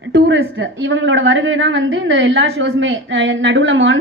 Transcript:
Tourist இவங்களோட வருகை தான் வந்து இந்த எல்லா ஷோஸுமே நடுவில்.